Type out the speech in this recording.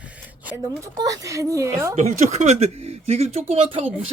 너무 조그만 애 아니에요? 너무 조그만데 지금 조그맣다고 무시.